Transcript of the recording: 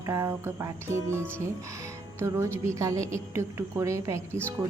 ওকে পাঠিয়ে দিয়েছে। তো রোজ বিকালে একটু একটু করে প্র্যাকটিস।